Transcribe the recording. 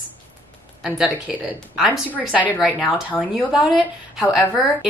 I'm dedicated. I'm super excited right now telling you about it. However,